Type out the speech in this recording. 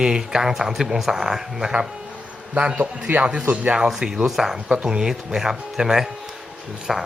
กลาง 30 องศานะครับ ด้านที่ยาวที่สุดยาว4 root 3ก็ตรงนี้ถูกไหมครับ ใช่ไหม root 3